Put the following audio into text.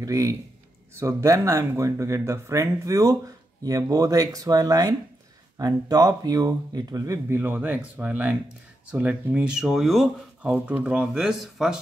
So then I am going to get the front view above the XY line and top view it will be below the XY line. So let me show you how to draw this. First